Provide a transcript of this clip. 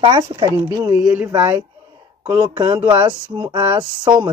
Passa o carimbinho e ele vai colocando as somas.